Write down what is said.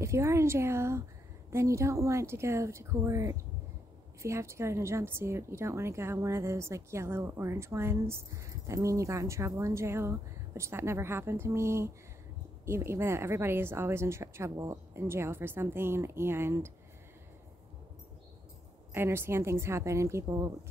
If you are in jail, then you don't want to go to court. If you have to go in a jumpsuit, you don't want to go in one of those like yellow or orange ones that mean you got in trouble in jail, which that never happened to me. Even though everybody is always in trouble in jail for something, and I understand things happen and people